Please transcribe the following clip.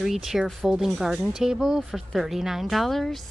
Three-tier folding garden table for $39.